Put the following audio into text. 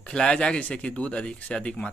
खिलाया जाएगा, जिससे कि दूध अधिक से अधिक मात्रा।